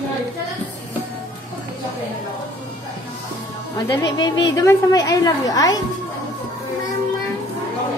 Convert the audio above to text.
O, dali, baby. Duman sa may I love you. Ay! Mama.